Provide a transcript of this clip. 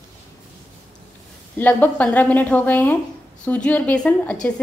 लगभग 15 मिनट हो गए हैं, सूजी और बेसन अच्छे से।